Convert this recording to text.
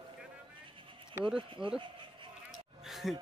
और।